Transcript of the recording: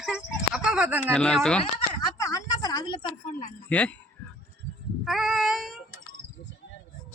அப்பா பார்த்தாங்க. எல்லாத்துக்கும். அப்ப அண்ணா பாரு, அதுல பாரு, போன்ல அண்ணா. ஏ. ஹாய்.